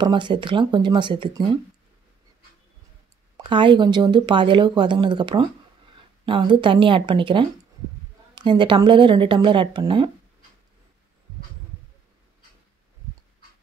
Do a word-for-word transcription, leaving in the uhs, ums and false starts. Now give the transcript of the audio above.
அப்புறமா சேர்த்துக்கலாம், கொஞ்சமாக சேர்த்துக்குங்க. காய் கொஞ்சம் வந்து பாதி அளவுக்கு வதங்கினதுக்கப்புறம் நான் வந்து தண்ணி ஆட் பண்ணிக்கிறேன். இந்த டம்ளரில் ரெண்டு டம்ளர் ஆட் பண்ணேன்.